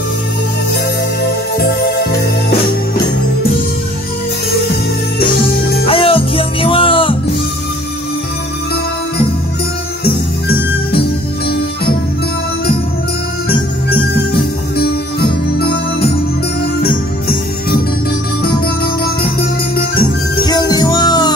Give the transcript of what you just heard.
还有强牛啊！强牛啊！